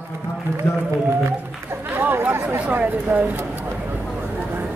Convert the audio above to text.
Oh, I'm so sorry, I didn't know.